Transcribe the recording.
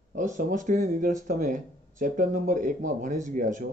હવે સમષ્ટિની નિદર્શ તમે chapter number 1માં ભણી જ ગયા છો.